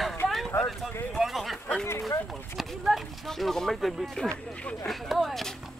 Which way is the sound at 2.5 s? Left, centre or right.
Centre.